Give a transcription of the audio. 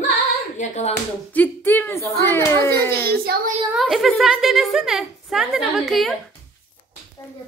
Yakalandım. Ciddi misin? Anne az önce inşallah yanarsın. Efe sen denesene. Sen dene bakayım. Ben de.